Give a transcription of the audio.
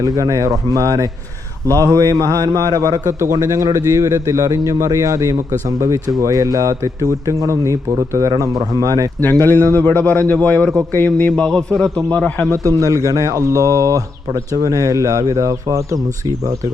നൽകണേ റഹ്മാനെ. അല്ലാഹുവേ, മഹാന്മാരെ ബറക്കത്ത് കൊണ്ട് ഞങ്ങളുടെ ജീവിതത്തിൽ അറിഞ്ഞും അറിയാതെയുമൊക്കെ സംഭവിച്ചു പോയ എല്ലാ തെറ്റുകുറ്റങ്ങളും നീ പുറത്തു തരണം റഹ്മാനെ. ഞങ്ങളിൽ നിന്ന് വിട പറഞ്ഞു പോയവർക്കൊക്കെയും നീ മഗ്ഫിറത്തും മർഹമത്തും നൽകണേ അല്ലാഹ്. പടച്ചവനെ, എല്ലാവിധ ആഫാത്തും മുസീബാത്തുകളും.